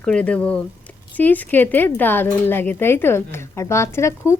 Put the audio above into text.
করে দেবো। চিজ খেতে দারুণ লাগে, তাই তো? আর বাচ্চারা খুব।